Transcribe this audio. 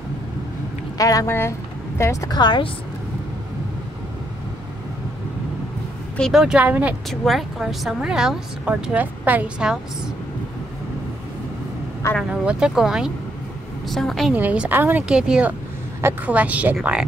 And there's the cars. People driving it to work or somewhere else or to a buddy's house. I don't know what they're going. So anyways, I want to give you a question mark.